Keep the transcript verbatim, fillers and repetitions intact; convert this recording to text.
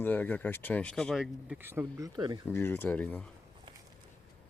Jak jakaś część Kawałek jakiejś nawet biżuterii. Biżuterii, no.